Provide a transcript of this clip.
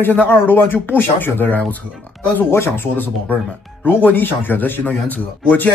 现在20多万就不想选择燃油车了。但是我想说的是，宝贝儿们，如果你想选择新能源车，我建。